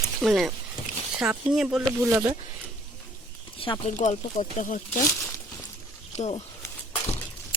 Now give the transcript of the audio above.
মানে সাপ নিয়ে বললে ভুল হবে, সাপের গল্প করতে করতে তো।